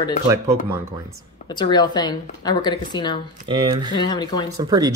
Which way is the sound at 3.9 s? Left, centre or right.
Centre.